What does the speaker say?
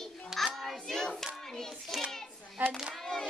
Are Zoophonics kids. And now.